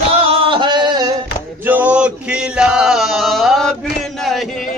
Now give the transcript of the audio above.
है जो खिला भी नहीं।